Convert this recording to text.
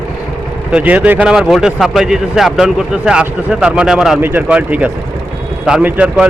তো যেহেতু এখানে আমার ভোল্টেজ সাপ্লাই দিতেছে, আপ ডাউন করতেছে, আসতেছে, তার মানে আমার আর্মেচার কয়েল ঠিক আছে। তো আর্মেচার কয়েল।